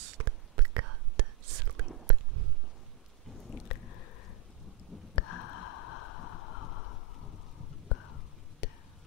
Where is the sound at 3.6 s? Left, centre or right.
Left.